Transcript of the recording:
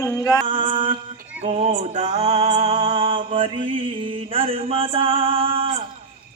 Godavari Narmada.